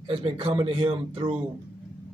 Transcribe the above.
has been coming to him through.